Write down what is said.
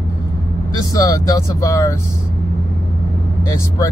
This Delta virus is spreading.